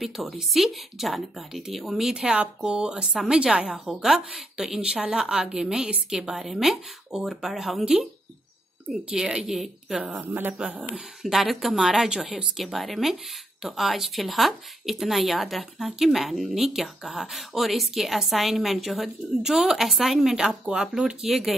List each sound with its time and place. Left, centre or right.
0.0 s speech: centre
2.2 s speech: right
3.9 s speech: centre
4.9 s speech: centre
10.2 s speech: right
11.2 s speech: centre